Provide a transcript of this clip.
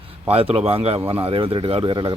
పాదయాత్రలో భాగంగా మన రేవంత్ రెడ్డి గారు ఎర్రల.